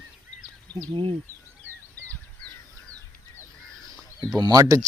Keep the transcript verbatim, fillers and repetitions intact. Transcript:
இப்போ மாட்டு.